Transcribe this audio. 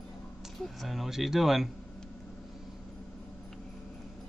I don't know what she's doing.